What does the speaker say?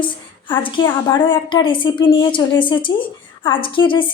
আজকে আবারও একটা রেসিপি নিয়ে চলে এসেছি। আজকের রেসিপি।